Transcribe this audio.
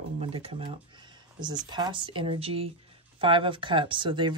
One to come out. This is past energy, Five of Cups. So they've